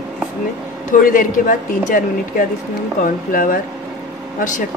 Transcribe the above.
इसमें थोड़ी देर के बाद 3-4 मिनट के बाद इसमें हम कॉर्नफ्लावर और